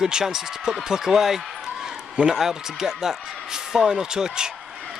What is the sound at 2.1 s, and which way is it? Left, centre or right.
A man's voice, right.